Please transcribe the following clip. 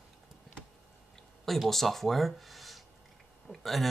Label software. And